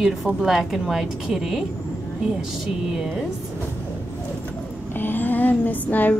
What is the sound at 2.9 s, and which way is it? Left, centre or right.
Speech, centre.